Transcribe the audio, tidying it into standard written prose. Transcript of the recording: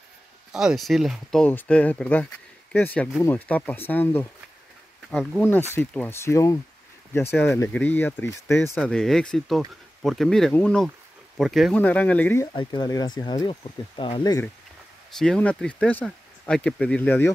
A decirles a todos ustedes, ¿verdad?, que si alguno está pasando alguna situación, ya sea de alegría, tristeza, de éxito, porque mire, uno, porque es una gran alegría, hay que darle gracias a Dios porque está alegre. Si es una tristeza, hay que pedirle a Dios.